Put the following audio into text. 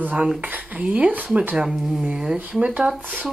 Unseren Grieß mit der Milch mit dazu.